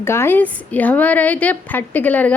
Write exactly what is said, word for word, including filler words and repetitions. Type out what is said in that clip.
Guys, ఎవరైతే పర్టికులర్గా.